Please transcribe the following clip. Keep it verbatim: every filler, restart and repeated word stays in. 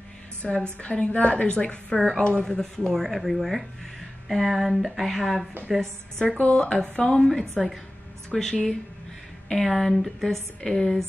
So I was cutting that. There's like fur all over the floor everywhere. And I have this circle of foam. It's like squishy. And this is